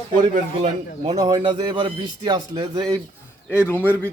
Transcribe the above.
পরিবেশগুলো মনে হয় না যে এবারে বৃষ্টি আসলে যে এই রুমের।